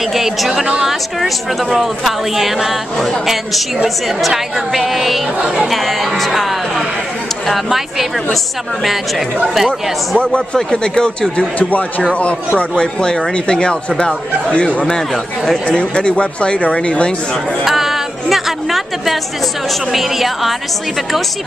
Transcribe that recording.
They gave Juvenile Oscars for the role of Pollyanna, and she was in Tiger Bay, and my favorite was Summer Magic. But yes. What website can they go to watch your off-Broadway play or anything else about you, Amanda? Any website or any links? No, I'm not the best at social media, honestly, but go see